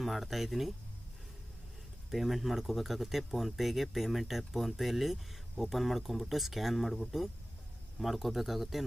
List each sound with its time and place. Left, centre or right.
0.0 s speech: centre
2.0 s speech: centre